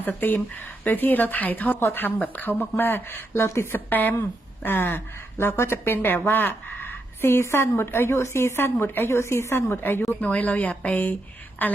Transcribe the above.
Stream โดยที่เราถ่ายทอดพอทำแบบเขามากๆ เราติดสแปม เราก็จะเป็นแบบว่า season หมดอายุ season หมดอายุ season หมดอายุน้อยเราอย่าไปอะไร